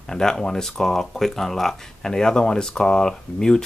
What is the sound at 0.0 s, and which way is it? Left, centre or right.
Speech, centre.